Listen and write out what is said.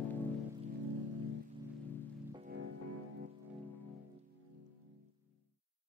(no speech)